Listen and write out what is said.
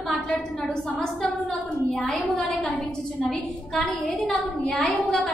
మాట్లాడుతున్నాడు, సమస్తము నాకు న్యాయముగానే కనిపించుచున్నవి, కానీ ఏది నాకు న్యాయముగా